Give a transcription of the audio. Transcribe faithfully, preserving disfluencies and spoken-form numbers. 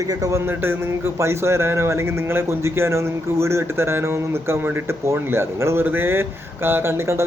വന്നിട്ട് നിങ്ങൾക്ക് പൈസ തരാനോ അല്ലെങ്കിൽ നിങ്ങളെ കൊഞ്ചിക്കാനോ നിങ്ങൾക്ക് വീട് കെട്ടിത്തരാനോ ഒന്നും നിൽക്കാൻ വേണ്ടിയിട്ട് പോകണില്ല. നിങ്ങൾ വെറുതെ കണ്ണി കണ്ട.